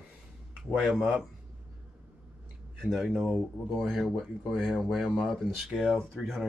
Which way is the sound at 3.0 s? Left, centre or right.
Centre.